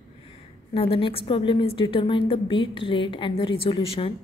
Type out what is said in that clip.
Now the next problem is determine the bit rate and the resolution.